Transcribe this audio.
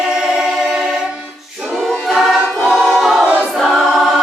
Шука.